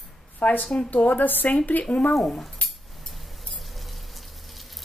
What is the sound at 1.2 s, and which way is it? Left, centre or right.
Speech, left.